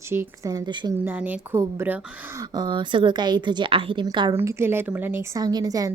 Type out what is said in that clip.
त्यानंतर शेंगदाणे, खोबरं, सगळं काय इथं जे आहे ते मी काढून घेतलेलं आहे. तुम्हाला नेक्स्ट सांगेनच. त्यानंतर.